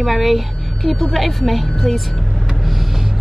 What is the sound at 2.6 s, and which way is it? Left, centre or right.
Vehicle, centre.